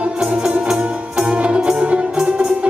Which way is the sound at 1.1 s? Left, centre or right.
Centre.